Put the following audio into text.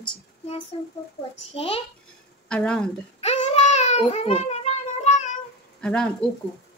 Nasaan po kotse? Around. Around, Uko. Around, around, around. Around, uko.